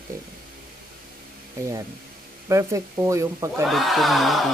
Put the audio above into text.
Ayan. Perfect po yung pagkadugtong.